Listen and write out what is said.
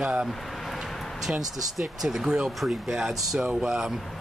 Tends to stick to the grill pretty bad, so